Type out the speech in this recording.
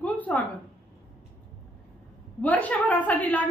खूप स्वागत. वर्षभरासाठी.